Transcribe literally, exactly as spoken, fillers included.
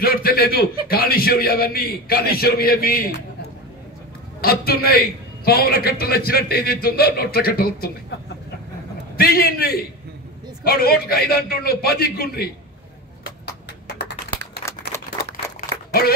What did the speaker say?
తెలియదు. కాళేశ్వరం అవన్నీ, కాళేశ్వరం ఏవి అత్తున్నాయి. పావుల కట్టలు వచ్చినట్టు ఏదైతుందో నోట్ల కట్టలు వస్తున్నాయి. తీయండి. వాడు ఓటుకు ఐదు అంటుండు, పది గుండ్రి. వాడు.